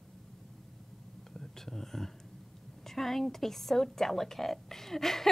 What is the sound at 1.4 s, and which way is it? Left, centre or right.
Whispering, centre.